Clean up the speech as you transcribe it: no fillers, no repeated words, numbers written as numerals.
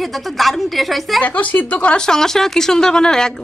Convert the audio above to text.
তো দারুণ টেস্ট হয়েছে। দেখো সিদ্ধ করার সঙ্গে সঙ্গে কি সুন্দর মানে।